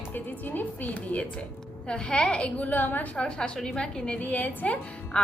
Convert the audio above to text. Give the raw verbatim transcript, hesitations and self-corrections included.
এক কেজি চিনি ফ্রি দিয়েছে। তো হ্যাঁ, এগুলো আমার সব শাশুড়ি মা কিনে দিয়েছে।